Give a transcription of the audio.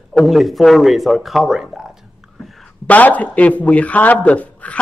Only 4 reads are covering that. But if we have the